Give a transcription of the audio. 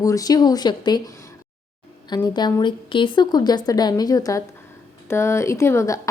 बुरशी होऊ शकते आणि त्यामुळे केस खूप जास्त डॅमेज होतात. तर इथे बघा.